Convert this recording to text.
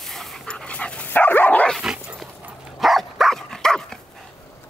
(no speech)